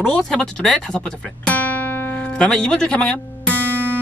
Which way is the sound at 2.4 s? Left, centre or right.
Centre.